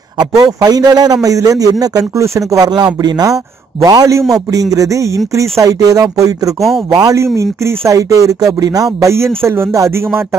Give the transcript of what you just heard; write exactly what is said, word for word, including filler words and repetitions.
அப்போ ஃபைனலா நம்ம இதுல இருந்து என்ன கன்க்ளூஷனுக்கு வரலாம் அப்படின்னா, வால்யூம் அப்படிங்கிறது இன்க்ரீஸ் ஆயிட்டே தான் போயிட்டு இருக்கும். வால்யூம் இன்க்ரீஸ் ஆயிட்டே இருக்கு அப்படின்னா by and sell வந்து அதிகமா.